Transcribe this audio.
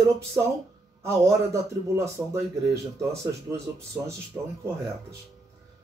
Opção, a hora da tribulação da igreja. Então essas duas opções estão incorretas.